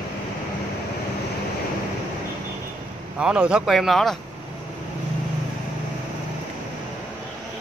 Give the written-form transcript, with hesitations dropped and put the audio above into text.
Đó, nội thất của em nó nè.